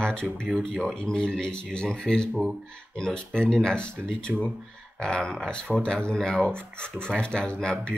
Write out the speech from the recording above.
How to build your email list using Facebook, spending as little as 4,000 naira to 5,000 naira.